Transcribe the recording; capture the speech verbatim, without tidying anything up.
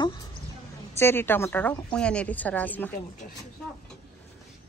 Cherry टमाटर हो, उहाँनिर छ राजमा।